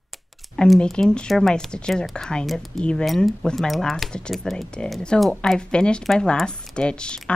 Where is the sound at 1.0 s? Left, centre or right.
Left.